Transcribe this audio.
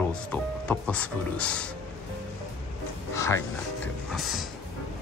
ローズとトッパスプルース、はい、なっております。